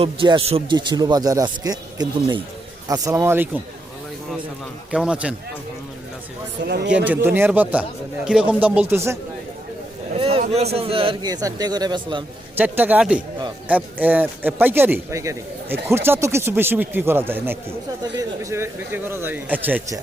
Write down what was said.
সবজি আর সবজি ছিল বাজারে আজকে, কিন্তু নেই। আসসালামু আলাইকুম, কেমন আছেন? কি আনছেন? ধনিয়ার পাতা কিরকম দাম বলতেছে? আর কি 4 করে বেচলাম। 4 টাকা আটি। পাইকারি? পাইকারি। খুচরা তো কিছু বেশি বিক্রি করা যায় নাকি? বিক্রি করা যায়। আচ্ছা আচ্ছা।